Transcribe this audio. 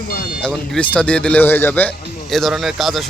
এখন গ্রিসটা দিয়ে দিলে হয়ে যাবে। এ ধরনের কাজ।